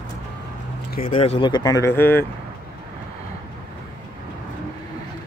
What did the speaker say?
Okay, there's a look up under the hood.